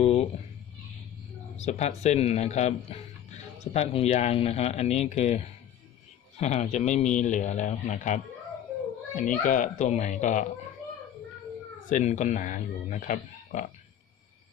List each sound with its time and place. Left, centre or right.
0.0 s a sound: left
1.6 s speech: left
11.9 s speech: left